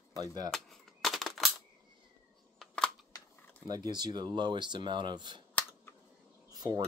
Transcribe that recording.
Like that. And that gives you the lowest amount of forward